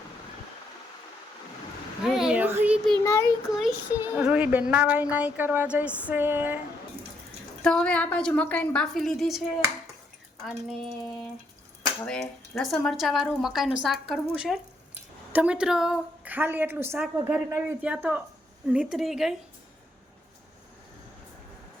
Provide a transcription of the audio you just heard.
રૂહી બિનારી ગઈ છે. રૂહીબેન નાવાઈ નાઈ કરવા જઈશે. તો હવે આ બાજુ મકાઈને બાફી લીધી છે અને હવે લસણ મરચાંવાળું મકાઈનું શાક કરવું છે. તો મિત્રો, ખાલી એટલું શાક વઘારીને આવી ત્યાં તો નીતરી ગઈ.